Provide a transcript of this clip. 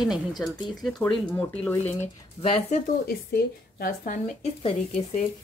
नहीं चलती, इसलिए थोड़ी मोटी लोई लेंगे। वैसे तो इससे राजस्थान में इस तरीके से।